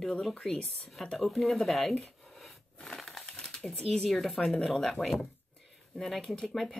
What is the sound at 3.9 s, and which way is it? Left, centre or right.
Speech, centre.